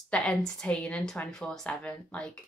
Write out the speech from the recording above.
They're entertaining 24/7. Like,